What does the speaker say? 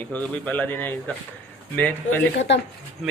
क्योंकि भाई पहला दिन है इसका। मैं पहले खत्म।